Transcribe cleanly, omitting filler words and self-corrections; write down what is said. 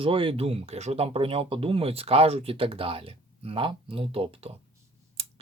Чужої думки, що там про нього подумають, скажуть і так далі. Да? Ну, тобто.